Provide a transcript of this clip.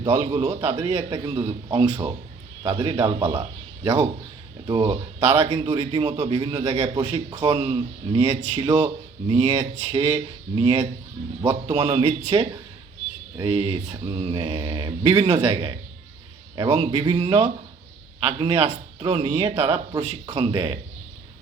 দলগুলো তাদেরই একটা কিন্তু অংশ, তাদেরই ডালপালা। যা হোক, তো তারা কিন্তু রীতিমতো বিভিন্ন জায়গায় প্রশিক্ষণ নিয়েছিল, নিয়েছে, নিয়ে বর্তমানেও নিচ্ছে এই বিভিন্ন জায়গায়, এবং বিভিন্ন আগ্নেয়াস্ত্র নিয়ে তারা প্রশিক্ষণ দেয়।